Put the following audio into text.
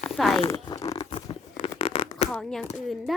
ใส่ ของอย่างอื่นได้